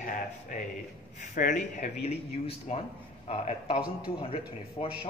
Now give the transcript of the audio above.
Have a fairly heavily used one at 1,224 shots.